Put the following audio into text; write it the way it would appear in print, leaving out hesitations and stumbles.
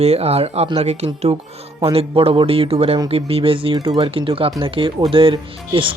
আর আপনাকে কিন্তু অনেক বড় বড় ইউটিউবার এমনকি বিবেজ ইউটিউবার কিন্তু আপনাকে ওদের।